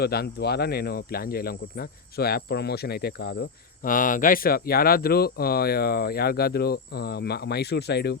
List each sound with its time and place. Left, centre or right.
0.0 s speech: left